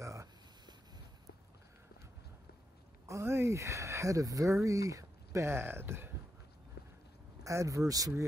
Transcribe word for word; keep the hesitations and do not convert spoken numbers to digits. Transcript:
Uh, I had a very bad adverse reaction.